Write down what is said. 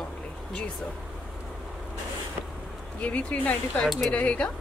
Only. जी sir, ये भी 395 में रहेगा।